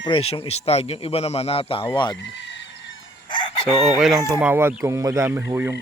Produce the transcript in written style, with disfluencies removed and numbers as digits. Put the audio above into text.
Presyong stag. Yung iba naman natawad. So okay lang tumawad kung madami ho yung